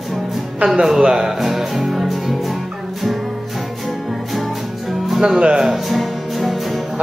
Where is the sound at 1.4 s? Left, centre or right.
Centre.